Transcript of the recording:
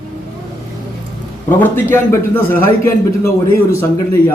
പ്രവർത്തിക്കാൻ പറ്റുന്ന, സഹായിക്കാൻ പറ്റുന്ന ഒരേ ഒരു സംഘടന ഈ.